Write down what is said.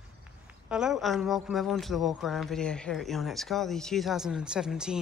Hello and welcome everyone to the walk around video here at Your Next Car, the 2017